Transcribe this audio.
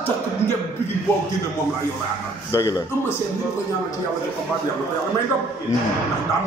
Takk ngem Pikine boo génne moom la yow la àndal. Dëgg la. Eumeu Sène ni ñu ko ñaanal ci Yàlla ci combat bi, Yàlla ko Yàlla may ndam. Ndax daan.